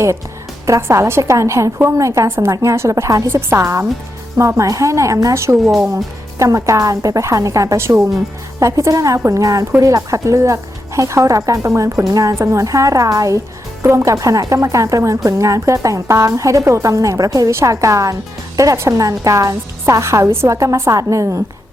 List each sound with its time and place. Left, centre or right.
0.6 s speech: right
17.5 s speech: right